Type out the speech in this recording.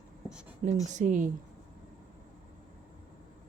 14